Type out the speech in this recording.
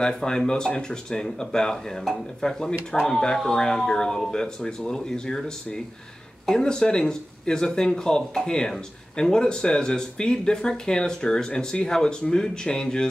I find most interesting about him. And in fact, let me turn him back around here a little bit so he's a little easier to see. In the settings is a thing called cans, and what it says is feed different canisters and see how its mood changes.